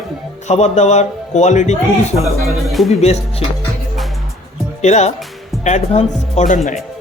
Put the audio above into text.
খাবার দাবার কোয়ালিটি খুবই সুন্দর, খুবই বেস্ট ছিল। এরা অ্যাডভান্স অর্ডার নেয়।